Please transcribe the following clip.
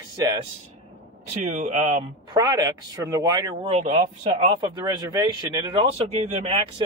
Access to products from the wider world off of the reservation, and it also gave them access.